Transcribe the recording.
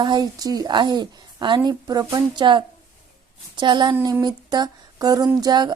राहायची आहे आणि प्रपंचाला निमित्त करून ज्या.